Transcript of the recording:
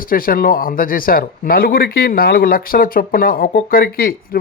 స్టేషన్లో అందజేశారు. నలుగురికి 4 లక్షల చొప్పున ఒక్కొక్కరికి.